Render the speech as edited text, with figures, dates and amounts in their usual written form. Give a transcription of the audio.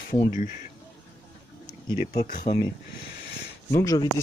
Fondu. Il n'est pas cramé. Donc j'avais